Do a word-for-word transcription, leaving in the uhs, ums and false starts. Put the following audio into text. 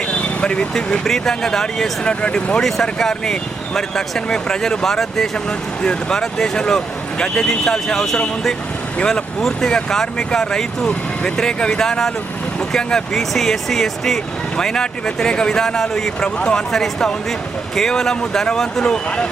మరి విత్ విపరీతంగా దాడి చేస్తున్నటువంటి మోడీ సర్కార్ని మరి తక్షణమే ప్రజలు భారతదేశం నుంచి భారతదేశంలో గద్దె దించాల్సిన అవసరం ఉంది. ఇవాళ పూర్తిగా కార్మిక, రైతు వ్యతిరేక విధానాలు, ముఖ్యంగా BC, SC, ST, minority వ్యతిరేక విధానాలు ఈ ప్రభుత్వం అనుసరిస్తూ ఉంది. కేవలము ధనవంతులు.